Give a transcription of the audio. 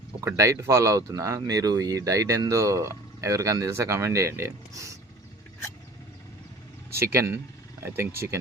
ఒక diet follow అవుతున్నా. మీరు ఈ డైట్ ఏందో ఎవరికైనా తెలుసా, కమెంట్ చేయండి. Chicken, I think chicken.